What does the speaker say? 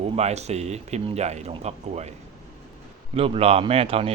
บายศรีพิมพ์ใหญ่หลวงพ่อกวย รูปหล่อแม่ธรณี